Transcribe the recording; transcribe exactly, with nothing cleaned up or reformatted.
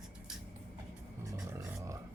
มรอ